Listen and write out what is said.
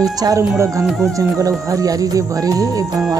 चारों मुड़ा घनघोर जंगल अउ हरियाली ले भरे हे। ए भनवारा।